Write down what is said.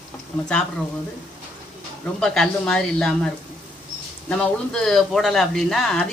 நம்ம சாப்பிட்ற போது ரொம்ப கல் மாதிரி இல்லாமல் இருக்கும். நம்ம உளுந்து போடலை அப்படின்னா.